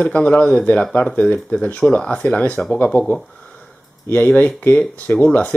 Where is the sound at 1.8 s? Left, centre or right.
Centre.